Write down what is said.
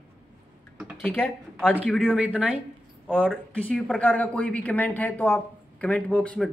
ठीक है, आज की वीडियो में इतना ही। और किसी भी प्रकार का कोई भी कमेंट है तो आप कमेंट बॉक्स में।